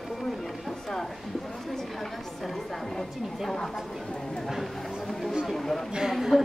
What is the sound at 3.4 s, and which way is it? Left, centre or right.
Speech, centre.